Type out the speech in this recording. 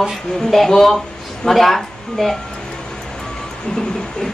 Hindi. Buhok. Mata. Hindi.